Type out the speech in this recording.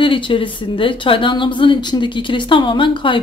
İçerisinde çaydanlığımızın içindeki kireç tamamen kayboldu.